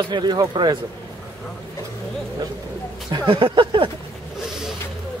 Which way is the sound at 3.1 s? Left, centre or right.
Right.